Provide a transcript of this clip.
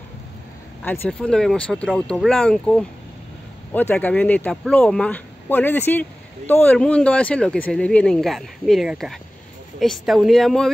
Hacia el fondo vemos otro auto blanco, otra camioneta ploma. Bueno, es decir, todo el mundo hace lo que se le viene en gana. Miren acá, esta unidad móvil.